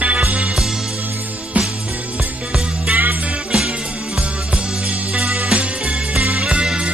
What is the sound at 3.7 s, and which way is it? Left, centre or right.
Music, right.